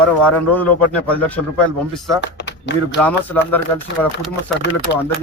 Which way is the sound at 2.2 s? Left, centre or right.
Left.